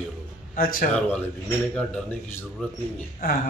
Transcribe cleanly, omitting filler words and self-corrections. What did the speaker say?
अच्छा। घर वाले भी। मैंने कहा डरने की ज़रूरत नहीं है।